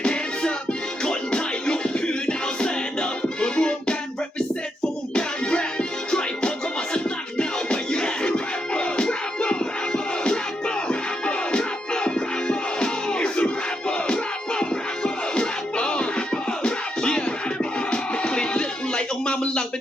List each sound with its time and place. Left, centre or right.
0.0 s music: centre
5.1 s music: centre